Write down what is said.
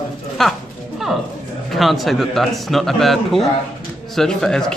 Ha! Can't say that that's not a bad pull. Search for